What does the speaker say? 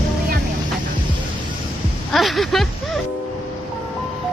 这样没有烦恼。